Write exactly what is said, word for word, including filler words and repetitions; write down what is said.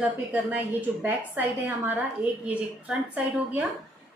पे करना है। ये जो बैक साइड है हमारा, एक ये जो फ्रंट साइड हो गया।